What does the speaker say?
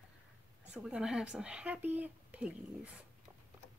So we're gonna have some happy piggies.